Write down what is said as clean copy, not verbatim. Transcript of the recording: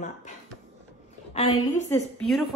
Up. And it leaves this beautiful